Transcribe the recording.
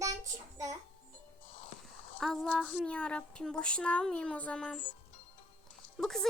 Çıktı. Allah'ım ya Rabbim, boşuna almayayım o zaman. Bu kızın